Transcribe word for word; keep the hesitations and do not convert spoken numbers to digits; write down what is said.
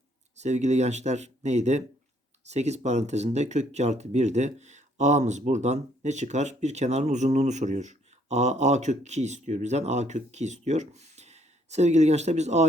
sevgili gençler neydi? sekiz parantezinde kök iki artı birdi. A'mız buradan ne çıkar? Bir kenarın uzunluğunu soruyor. A, A kök iki istiyor bizden. A kök iki istiyor. Sevgili gençler, biz A